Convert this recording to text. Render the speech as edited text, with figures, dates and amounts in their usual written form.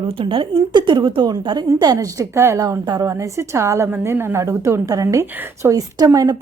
అడుగుతుంటారు, ఇంత తిరుగుతూ ఉంటారు, ఇంత ఎనర్జెటిక్గా ఎలా ఉంటారు అనేసి చాలామంది నన్ను అడుగుతూ ఉంటారండి. సో ఇష్టమైన